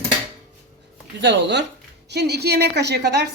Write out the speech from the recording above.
Güzel olur. Şimdi 2 yemek kaşığı kadar.